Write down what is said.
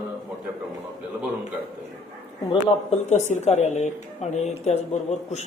मोठ्या प्रमाणात आपल्याला भरून काढता येईल. उमरला अप्पल तहसील कार्यालय आणि त्याचबरोबर कृषी.